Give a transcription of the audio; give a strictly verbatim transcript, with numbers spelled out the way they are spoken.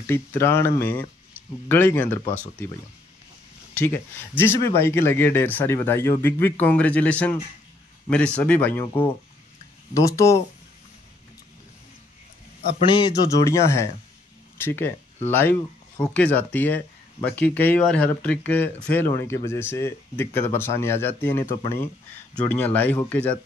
तिरानवे गली के अंदर पास होती है भैया, ठीक है। जिस भी भाई के लगे ढेर सारी बधाई हो, big big congratulation मेरे सभी भाइयों को। दोस्तों अपनी जो जोड़ियां हैं, ठीक है, लाइव होके जाती है। बाकी कई बार हर ट्रिक फेल होने की वजह से दिक्कत परेशानी आ जाती है, नहीं तो अपनी जोड़ियां लाइव होके जाती।